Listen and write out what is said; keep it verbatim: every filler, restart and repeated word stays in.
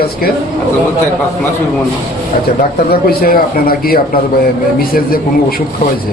আজকে? চার পাঁচ মাস হইব মনে হয়। আচ্ছা, ডাক্তাররা কইছে আপনার নাকি আপনার মিসেস যে কোনো ওষুধ খাওয়াইছে।